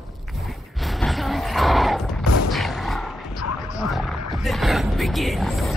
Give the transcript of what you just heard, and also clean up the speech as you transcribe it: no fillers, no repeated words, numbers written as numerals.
The hunt begins.